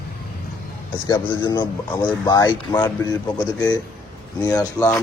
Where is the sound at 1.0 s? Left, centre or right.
Centre.